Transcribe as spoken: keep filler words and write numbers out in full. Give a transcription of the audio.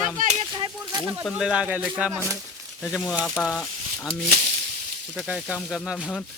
ऊन पण लय लागायला का म्हणा, त्याच्यामुळं आता आम्ही कुठं काय काम करणार म्हणून.